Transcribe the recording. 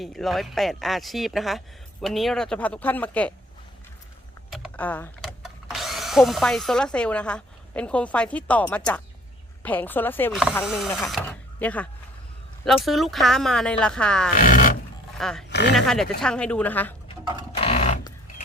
108 อาชีพนะคะ วันนี้เราจะพาทุกท่านมาแกะ โคมไฟโซลาร์เซลล์นะคะ เป็นโคมไฟที่ต่อมาจาก แผงโซลาร์เซลล์อีกครั้งหนึ่งนะคะ เนี่ยค่ะ เราซื้อลูกค้ามาในราคา นี่นะคะ เดี๋ยวจะชั่งให้ดูนะคะ